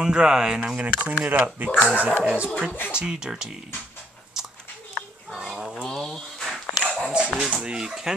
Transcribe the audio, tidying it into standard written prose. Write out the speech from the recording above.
Dry, and I'm going to clean it up because it is pretty dirty. Oh, this is the